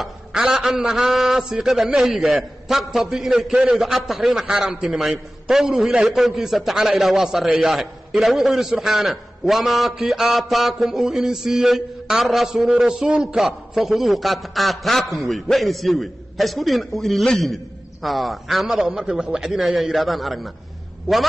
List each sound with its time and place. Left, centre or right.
0.0 s a man's voice: centre